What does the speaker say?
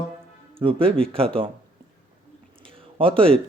রূপে বিখ্যাত। অতএব।